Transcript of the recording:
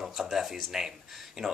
Qaddafi's name. You know,